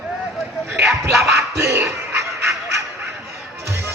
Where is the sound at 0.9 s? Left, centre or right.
Centre.